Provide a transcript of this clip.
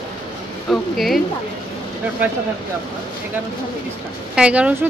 ওকে, এটার প্রাইসটা থাকবে আপনার 1130 টাকা। 1100।